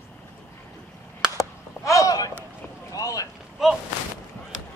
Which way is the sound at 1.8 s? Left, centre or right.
Left.